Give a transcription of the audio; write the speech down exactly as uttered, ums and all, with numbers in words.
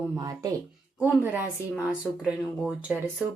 માટે કુંભ રાશિમાં શુક્રનું ગોચર શુભ.